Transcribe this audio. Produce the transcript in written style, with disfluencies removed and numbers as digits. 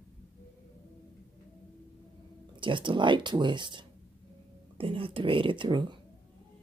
Just a light twist. Then I thread it through.